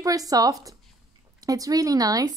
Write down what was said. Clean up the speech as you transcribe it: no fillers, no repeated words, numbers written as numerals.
Super soft. It's really nice.